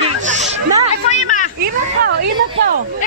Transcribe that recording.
מה? איפה אמא? אמא פה, אמא פה.